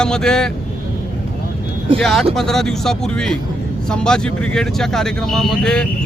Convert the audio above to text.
मध्ये जे 8-15 दिवसापूर्वी संभाजी ब्रिगेडच्या कार्यक्रमामध्ये.